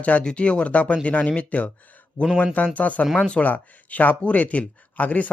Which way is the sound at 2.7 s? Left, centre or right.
Left.